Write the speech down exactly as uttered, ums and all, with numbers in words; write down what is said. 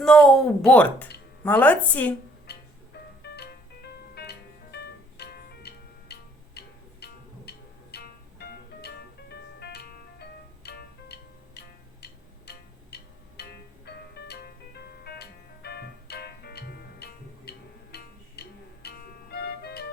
Сноуборд. Молодці.